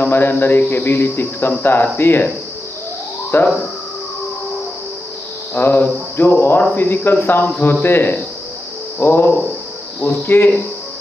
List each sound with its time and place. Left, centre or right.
0.0 s speech: left
3.3 s speech: left
5.5 s speech: left